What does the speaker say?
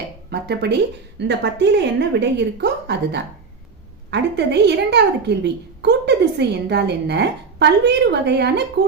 மற்றபடி இந்த பத்தியில என்ன விடை இருக்கோ அதுதான். அடுத்தது இரண்டாவது கேள்வி, கூட்டு திசு என்றால் என்ன? பல்வேறு வகையான